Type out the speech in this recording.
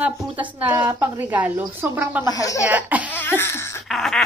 Prutas na pangregalo. Sobrang mamahal niya.